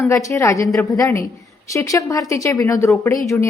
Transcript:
संघाचे राजेंद्र भदाणे, शिक्षक भारतीचे विनोद रोकडे, ज्युनियर.